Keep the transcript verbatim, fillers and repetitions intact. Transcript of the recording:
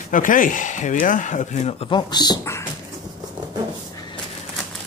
Okay, here we are, opening up the box.